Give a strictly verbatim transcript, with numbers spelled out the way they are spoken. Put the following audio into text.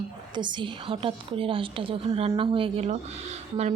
করতেছি। হঠাৎ করে রাসটা যখন রান্না হয়ে গেল, আমার।